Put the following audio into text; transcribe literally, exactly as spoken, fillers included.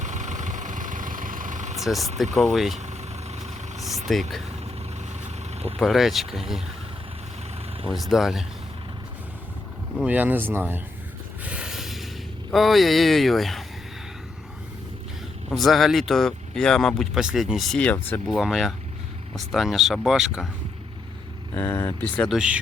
Це стиковий стик. Поперечка і ось далі. Ну, я не знаю. Ой-ой-ой-ой. Взагалі-то я, мабуть, останній сіяв. Це була моя остання шабашка е, після дощу.